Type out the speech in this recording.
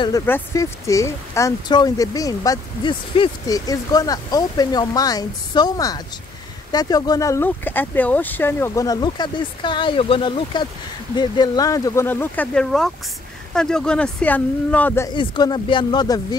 Rest 50 and throw in the bin. But this 50 is gonna open your mind so much that you're gonna look at the ocean, you're gonna look at the sky, you're gonna look at the land, you're gonna look at the rocks, and you're gonna see another, it's gonna be another.